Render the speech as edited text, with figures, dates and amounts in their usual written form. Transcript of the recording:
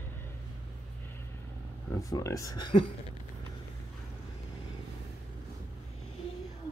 That's nice.